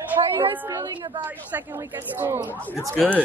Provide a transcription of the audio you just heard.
How are you guys feeling about your second week at school? It's good.